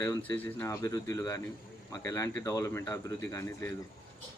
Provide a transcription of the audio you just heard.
రేవంత్ చేసిన అభివృద్ధులు కానీ మాకు ఎలాంటి డెవలప్మెంట్ అభివృద్ధి కానీ లేదు.